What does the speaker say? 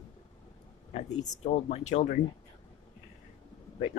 As he stole my children, but